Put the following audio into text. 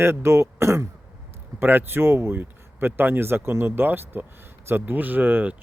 Недопрацьовують питання законодавства, це дуже.